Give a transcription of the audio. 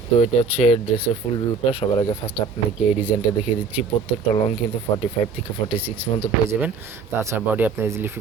তো এটা হচ্ছে ড্রেসের ফুল ভিউটা। সবার আগে ফার্স্ট আপনাদেরকে এই ডিজাইনটা দেখিয়ে দিচ্ছি। প্রত্যেকটা লং কিন্তু 45 থেকে 46 মতো পেয়ে যাবেন। তাছাড়া বডি আপনি ইজিলি।